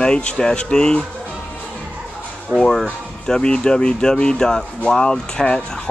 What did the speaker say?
H-D or www.wildcat.